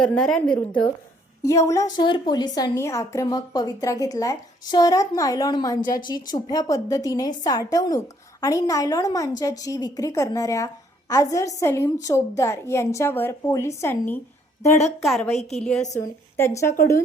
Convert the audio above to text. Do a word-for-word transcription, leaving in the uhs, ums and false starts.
करणाऱ्यांविरुद्ध येवला शहर पोलिसांनी आक्रमक पवित्रा घेतलाय. शहरात नायलॉन मांजाची छुप्या पद्धतीने साठवणूक आणि नायलॉन मांजाची विक्री करणाऱ्या आजर सलीम चोपदार यांच्यावर पोलिसांनी धडक कारवाई केली असून त्यांच्याकडून.